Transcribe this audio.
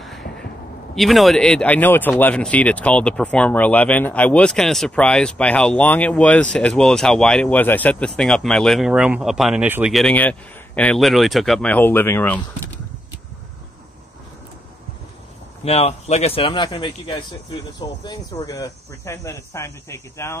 Even though I know it's 11 feet, it's called the Performer 11. I was kind of surprised by how long it was as well as how wide it was. I set this thing up in my living room upon initially getting it, and it literally took up my whole living room. Now, like I said, I'm not going to make you guys sit through this whole thing, so we're going to pretend that it's time to take it down.